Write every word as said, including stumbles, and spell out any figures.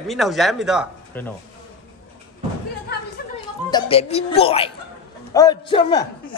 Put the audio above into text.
ꯃꯤꯅ ꯍꯧꯖꯤꯛ ꯍꯥꯏꯔꯝꯃꯤꯗꯣ ꯀꯩꯅꯣ? The baby boy. ꯑ ꯆꯝꯃꯦ.